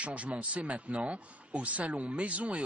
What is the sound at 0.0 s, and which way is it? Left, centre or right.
Speech, right.